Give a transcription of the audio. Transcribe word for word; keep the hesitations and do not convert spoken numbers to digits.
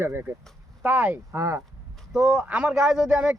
যাবে একে। তাই? হ্যাঁ। তো আমার গায়ে যদি আমি।